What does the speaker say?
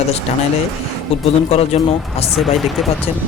বাংলাদেশ টানেলে উদ্বোধন করার জন্য আসছে ভাই, দেখতে পাচ্ছেন।